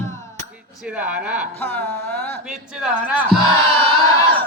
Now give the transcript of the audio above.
పిచ్చిదానా, పిచ్చిదానా.